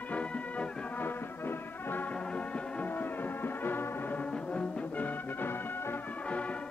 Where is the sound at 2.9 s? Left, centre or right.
Left.